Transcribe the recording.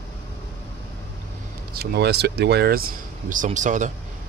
So now I sweat the wires with some solder.